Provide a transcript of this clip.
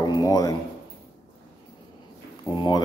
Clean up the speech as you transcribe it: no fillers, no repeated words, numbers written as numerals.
Un módem.